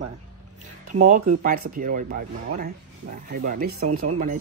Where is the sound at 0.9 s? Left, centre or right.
Right.